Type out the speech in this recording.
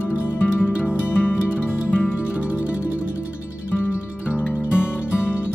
(no speech)